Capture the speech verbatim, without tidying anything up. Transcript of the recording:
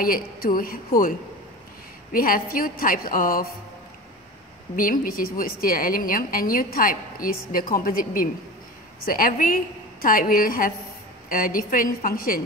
To hold. We have few types of beam, which is wood, steel, aluminium, and new type is the composite beam. So every type will have a different function.